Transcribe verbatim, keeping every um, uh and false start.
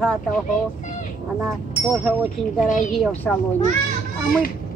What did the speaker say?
Ого, она тоже очень дорогие в салоне. А мы.